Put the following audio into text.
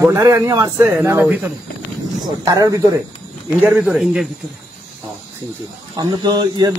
বর্ডারে আনিয়া মারছে না ভিতরে? তারের ভিতরে, ইন্ডিয়ার ভিতরে? ইন্ডিয়ার ভিতরে। ও, চিনছি। আমরা তো ইয়ে।